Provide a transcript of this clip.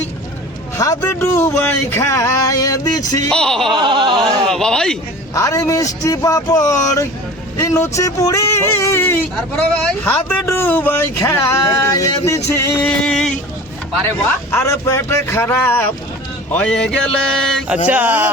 হাত ডুবাই খাইয়ে দিছি। বাবাই। আরে মিষ্টি পাপড় লুচি পুরি হাত ডুবাই খাইয়ে দিছি। আর পেট খারাপ হয়ে গেলে। আচ্ছা।